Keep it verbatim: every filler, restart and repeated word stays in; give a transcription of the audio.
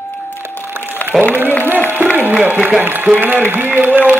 Сповнені нестримної африканської енергії Лео.